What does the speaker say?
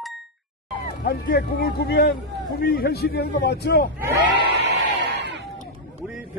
함께 꿈을 꾸면 꿈이 현실이 되는 거 맞죠? 네! 우리.